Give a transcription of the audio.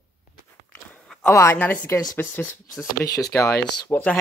Alright, now this is getting suspicious, guys. What the heck?